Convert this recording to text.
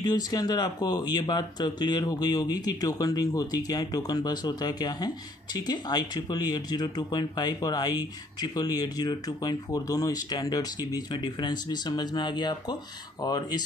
Videos के अंदर आपको ये बात क्लियर हो गई होगी कि टोकन रिंग होती क्या है, टोकन बस होता है क्या है, ठीक है। IEEE 802.5 और IEEE 802.4 दोनों स्टैंडर्ड्स के बीच में डिफरेंस भी समझ में आ गया आपको। और इस